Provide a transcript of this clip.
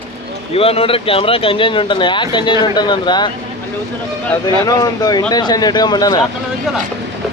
ಇವಾಗ ನೋಡ್ರಿ, ಕ್ಯಾಮ್ರಾ ಕಂಜೇಂಜ್ ಹೊಂಟಾನ. ಯಾಕೆ ಕಂಜೇಂಜ್ ಹೊಂಟಾನ ಅಂದ್ರ ಅದು ಏನೋ ಒಂದು ಇಂಟೆನ್ಷನ್ ಇಟ್ಕೊಂಡ್ ಬಂದಾನ.